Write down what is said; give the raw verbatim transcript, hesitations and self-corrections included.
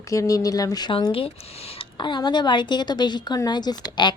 নিয়ে নিলাম সঙ্গে। আর আমাদের বাড়ি থেকে তো বেশিক্ষণ নয়, জাস্ট এক।